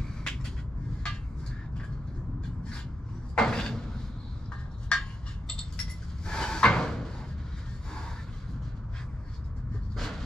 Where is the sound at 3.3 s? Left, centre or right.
Centre.